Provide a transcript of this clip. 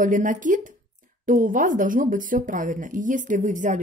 Ленокит, то у вас должно быть все правильно. И если вы взяли